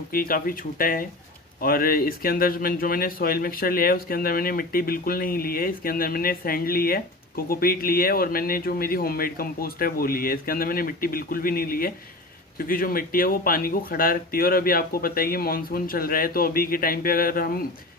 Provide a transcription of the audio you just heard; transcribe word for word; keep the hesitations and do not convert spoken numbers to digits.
क्योंकि काफ़ी छोटा है। और इसके अंदर जो मैंने जो मैंने सॉइल मिक्सचर लिया है उसके अंदर मैंने मिट्टी बिल्कुल नहीं ली है। इसके अंदर मैंने सैंड ली है, कोकोपीट ली है और मैंने जो मेरी होममेड कंपोस्ट है वो ली है। इसके अंदर मैंने मिट्टी बिल्कुल भी नहीं ली है क्योंकि जो मिट्टी है वो पानी को खड़ा रखती है। और अभी आपको पता है कि मानसून चल रहा है, तो अभी के टाइम पे अगर हम